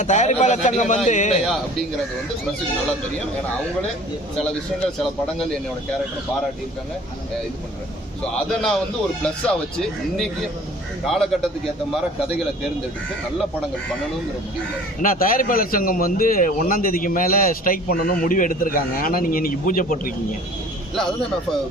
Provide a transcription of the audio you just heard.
தயாரிப்பாளர் சங்கம் வந்து இல்லையா அப்படிங்கிறது வந்து பிரஸுக்கு நல்லா தெரியும். ஏன்னா அவங்களே சில விஷயங்கள், சில படங்கள் என்னோட கேரக்டரை பாராட்டியிருக்காங்க, இது பண்றேன். ஸோ அதை நான் வந்து ஒரு ப்ளஸ்ஸாக வச்சு இன்னைக்கு காலகட்டத்துக்கு ஏற்ற மாதிரி கதைகளை தேர்ந்தெடுத்து நல்ல படங்கள் பண்ணணுங்கிற முடிவுல. அண்ணா, தயாரிப்பாளர் சங்கம் வந்து 1ஆம் தேதிக்கு மேல ஸ்ட்ரைக் பண்ணணும் முடிவு எடுத்திருக்காங்க. ஆனா நீங்க இன்னைக்கு பூஜை போட்டிருக்கீங்க. இல்லை, அதுதான் நான்.